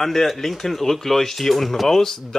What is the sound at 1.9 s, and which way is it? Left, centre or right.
Speech, centre.